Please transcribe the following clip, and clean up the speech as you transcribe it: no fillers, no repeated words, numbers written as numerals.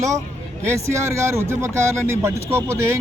కేసీఆర్ గారు ఉద్యమకారులని పట్టించుకోకపోతే ఏం?